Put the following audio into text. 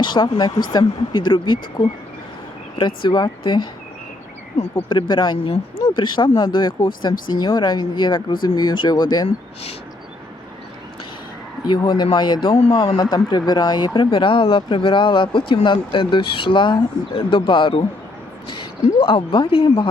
Йшла на якусь там підробітку працювати, ну, по прибиранню. Ну, прийшла вона до якогось там сеньора, він, я так розумію, жив один. Його немає вдома, вона там прибирає, прибирала, прибирала, потім вона дійшла до бару. Ну, а в барі багато.